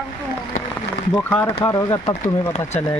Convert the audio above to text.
बुखार उखार होगा तब तुम्हें पता चलेगा।